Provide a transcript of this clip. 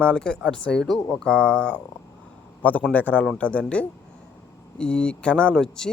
కెనాల్కి అటు సైడు ఒక 11 ఎకరాలు ఉంటుందండి. ఈ కెనాల్ వచ్చి.